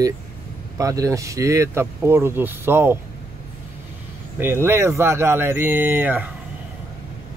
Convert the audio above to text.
Padre Anchieta, pôr do sol. Beleza, galerinha?